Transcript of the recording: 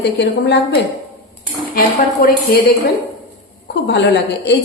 কীরকম লাগবে একবার করে খেয়ে দেখবেন, খুব ভালো লাগে। এই।